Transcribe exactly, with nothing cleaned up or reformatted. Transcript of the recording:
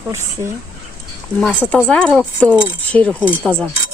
করছি। মাছও তাজা, রক্ত সেরকম তাজা।